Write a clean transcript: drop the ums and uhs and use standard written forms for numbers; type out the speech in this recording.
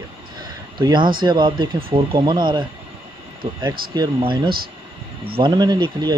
तो यहाँ से अब आप देखें 4 कॉमन आ रहा है, तो x square minus 1 मैंने लिख लिया।